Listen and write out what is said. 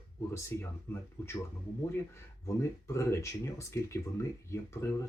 У росіян у Чорному морі, вони приречені, оскільки вони є.